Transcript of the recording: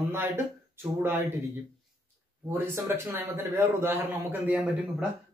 നന്നായിട്ട് ചൂടായിട്ടിരിക്കും. ഊർജ്ജ സംരക്ഷണ നിയമത്തിന്റെ വേറൊരു ഉദാഹരണം നമുക്ക് എന്ത് ചെയ്യാൻ പറ്റും? ഇവിടെ.